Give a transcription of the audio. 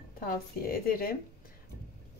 Tavsiye ederim.